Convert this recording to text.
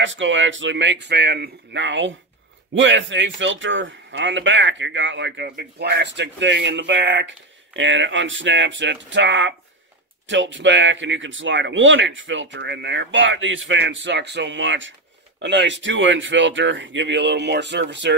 Esco actually make fan now with a filter on the back. It got like a big plastic thing in the back, and it unsnaps at the top, tilts back, and you can slide a 1-inch filter in there. But these fans suck so much. A nice 2-inch filter, give you a little more surface area.